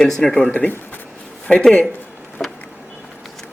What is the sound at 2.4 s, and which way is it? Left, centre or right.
Vehicle, left.